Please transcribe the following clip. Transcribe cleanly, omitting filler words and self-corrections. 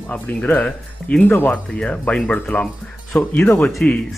அப்படிங்கிற இந்த வார்த்தையை பயன்படுத்தலாம். ஸோ இதை வச்சு.